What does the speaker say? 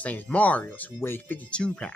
Name is Marius, who weighed 52 pounds.